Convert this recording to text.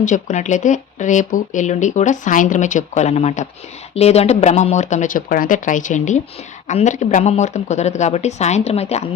చెప్పుకున్నట్లయితే రేపు ఎల్లుండి కూడా సాయంత్రమే చెప్పుకోవాలన్నమాట. లేదు అంటే బ్రహ్మముహూర్తంలో చెప్పుకోవడానికి అయితే ట్రై చేయండి. అందరికీ బ్రహ్మముహూర్తం కుదరదు కాబట్టి సాయంత్రం అయితే.